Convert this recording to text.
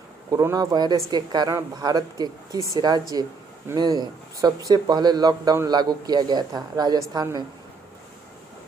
Corona virus के कारण भारत के किस राज्य में सबसे पहले लॉकडाउन लागू किया गया था? राजस्थान में।